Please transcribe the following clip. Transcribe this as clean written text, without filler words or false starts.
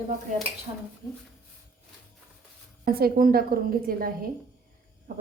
भाकरी आता छान होती. असा एक उंडा करून घेतलेला आहे.